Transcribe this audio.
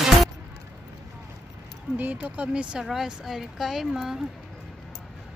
Dito kami sa Ras Al Khaimah.